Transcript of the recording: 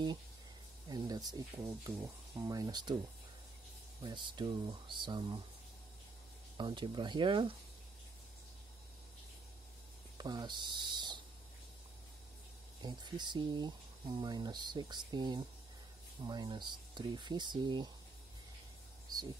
And that's equal to minus 2. Let's do some algebra here. Plus 8VC minus 16 minus 3VC is